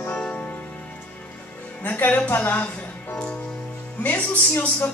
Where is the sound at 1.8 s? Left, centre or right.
Left.